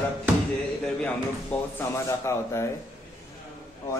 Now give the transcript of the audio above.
Fridge है, इधर भी हम लोग बहुत सामान रखा होता है। और।